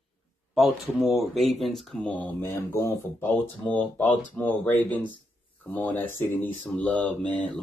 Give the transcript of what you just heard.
Baltimore Ravens, come on, man. I'm going for Baltimore. Baltimore Ravens. Come on, that city needs some love, man.